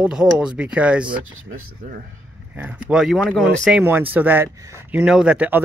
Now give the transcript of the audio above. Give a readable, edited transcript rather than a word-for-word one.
Old holes because... Ooh, I just missed it there. Yeah. Well, you want to go in the same one so that you know that the other